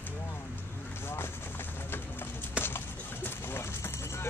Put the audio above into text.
One.